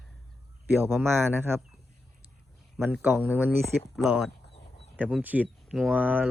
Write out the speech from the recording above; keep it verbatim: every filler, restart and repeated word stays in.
เปี่ยวพม่านะครับ มันกล่องหนึ่งมันมีสิบหลอด แต่ผมฉีดงัว